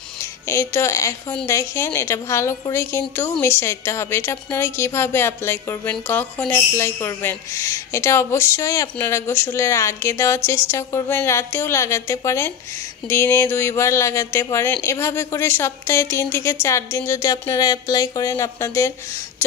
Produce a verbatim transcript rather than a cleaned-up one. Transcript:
এই তো এখন দেখেন এটা ভালো করে কিন্তু মিশাইতে হবে। এটা আপনারা কিভাবে অ্যাপ্লাই করবেন, কখন অ্যাপ্লাই করবেন, এটা অবশ্যই আপনারা গোসলের আগে দেওয়ার চেষ্টা করবেন। রাতেও লাগাতে পারেন, দিনে দুইবার লাগাতে পারেন। এভাবে করে সপ্তাহে তিন থেকে চার দিন যদি আপনারা অ্যাপ্লাই করেন আপনাদের।